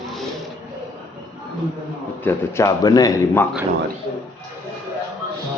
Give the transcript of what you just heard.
અત્યારે તો ચા બને હેરી માખણવાળી.